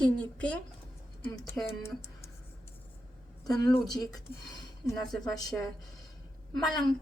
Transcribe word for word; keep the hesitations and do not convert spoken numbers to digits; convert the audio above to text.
Inipi. Ten, ten ludzik nazywa się Malang.